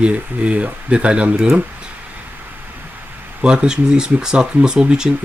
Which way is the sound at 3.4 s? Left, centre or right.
Centre.